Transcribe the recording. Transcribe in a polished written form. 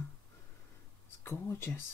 It's gorgeous.